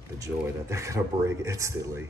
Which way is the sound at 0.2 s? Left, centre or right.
Centre.